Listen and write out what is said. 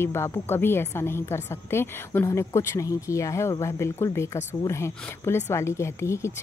बाबू कभी ऐसा नहीं कर सकते, उन्होंने कुछ नहीं किया है और वह बिल्कुल बेकसूर हैं। पुलिस वाली कहती है कि।